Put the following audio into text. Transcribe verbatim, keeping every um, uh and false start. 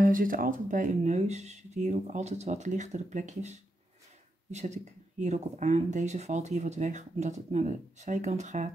Zitten altijd bij een neus, zitten hier ook altijd wat lichtere plekjes. Die zet ik hier ook op aan. Deze valt hier wat weg omdat het naar de zijkant gaat.